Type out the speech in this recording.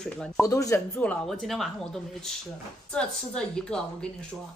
水了，我都忍住了，我今天晚上我都没吃，这吃这一个，我跟你说。